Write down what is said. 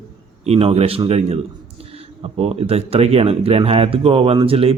Inauguration കഴിഞ്ഞത്. അപ്പോൾ ഇത് ഇത്രയൊക്കെയാണ് ഗ്രാൻഡ് ഹയാത്ത് ഗോവ എന്ന് വെച്ചാൽ.